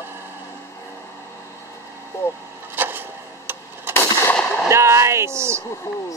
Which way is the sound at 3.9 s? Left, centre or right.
Centre.